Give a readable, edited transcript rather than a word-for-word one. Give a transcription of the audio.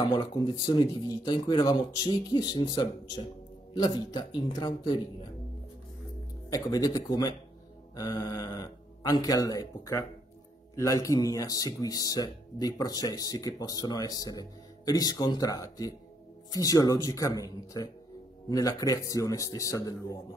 La condizione di vita in cui eravamo ciechi e senza luce, la vita intrauterina. Ecco, vedete come anche all'epoca l'alchimia seguisse dei processi che possono essere riscontrati fisiologicamente nella creazione stessa dell'uomo.